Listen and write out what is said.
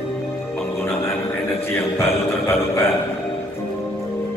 Penggunaan energi yang baru terbarukan.